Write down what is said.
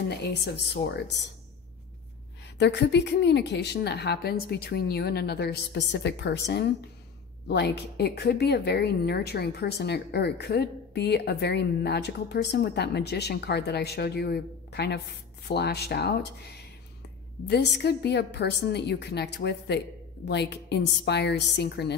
And the Ace of Swords. There could be communication that happens between you and another specific person. Like, it could be a very nurturing person, or it could be a very magical person with that Magician card that I showed you kind of flashed out. This could be a person that you connect with that like inspires synchronicity.